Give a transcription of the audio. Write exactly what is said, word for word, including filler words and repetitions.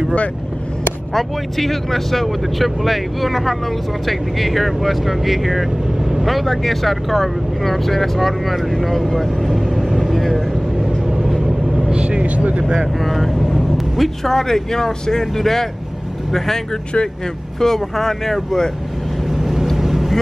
But my boy T hooking us up with the triple A. We don't know how long it's gonna take to get here, but it's gonna get here. As long as I get inside the car, you know what I'm saying? That's all that matters, you know, but yeah. Sheesh, look at that, man. We try to, you know what I'm saying, do that, the hanger trick and pull behind there, but